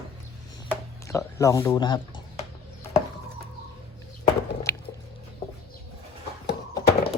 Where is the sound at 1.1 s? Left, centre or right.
Centre.